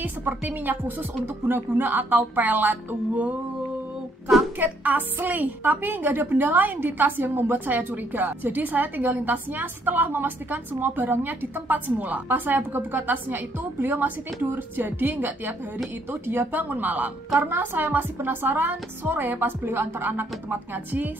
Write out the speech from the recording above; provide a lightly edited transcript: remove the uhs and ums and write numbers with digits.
Seperti minyak khusus untuk guna-guna atau pelet. Wow, kaget asli. Tapi nggak ada benda lain di tas yang membuat saya curiga. Jadi saya tinggalin tasnya setelah memastikan semua barangnya di tempat semula. Pas saya buka-buka tasnya itu, beliau masih tidur. Jadi nggak tiap hari itu dia bangun malam. Karena saya masih penasaran, sore pas beliau antar anak ke tempat ngaji,